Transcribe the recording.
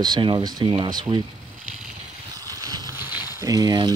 St. Augustine last week, and